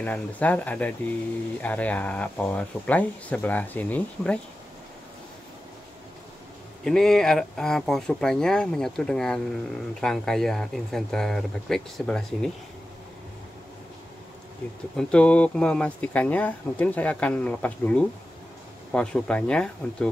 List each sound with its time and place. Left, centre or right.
0.0 s speech: centre
6.8 s speech: centre
14.6 s speech: centre